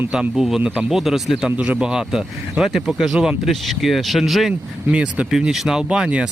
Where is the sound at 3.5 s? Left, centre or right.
Centre.